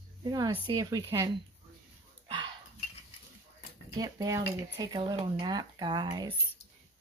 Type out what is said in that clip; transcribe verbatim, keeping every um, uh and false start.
We're gonna see if we can get Bailey to take a little nap, guys.